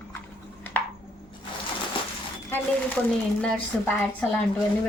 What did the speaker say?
And ఇవి కొన్ని inners, pods అలాంటివన్నీ.